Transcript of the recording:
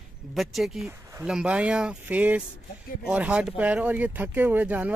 बच्चे की लंबाइयाँ, फेस और हाथ पैर, और ये थके हुए जानवर।